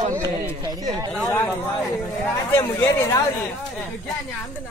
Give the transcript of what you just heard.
ते मुगेली राव रे.